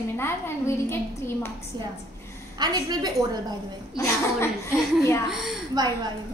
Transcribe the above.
Seminar and we'll get 3 marks. Yeah. And it will be oral, by the way. Yeah, oral. Yeah. Bye bye.